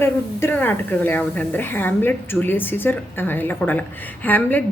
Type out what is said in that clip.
ರುದ್ರ ನಾಟಕಗಳು ಯಾವುದಂದರೆ Hamlet, Julius Caesar, ಎಲ್ಲ ಕೊಡಲ್ಲ. ಹ್ಯಾಮ್ಲೆಟ್.